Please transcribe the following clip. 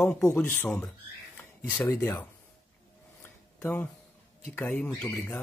Um pouco de sombra. Isso é o ideal. Então, fica aí, muito obrigado.